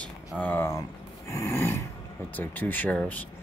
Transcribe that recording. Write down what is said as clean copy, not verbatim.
It took two sheriffs.